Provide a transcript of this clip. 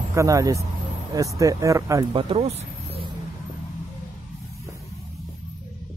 Канале СТР Альбатрос.